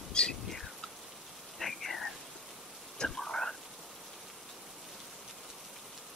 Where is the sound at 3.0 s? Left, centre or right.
Centre.